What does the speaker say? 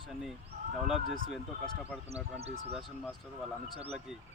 Develop చేస్తూ ఎంతో కష్టపడుతున్నటువంటి Sudarshan master వాళ్ళ అనుచరులకి.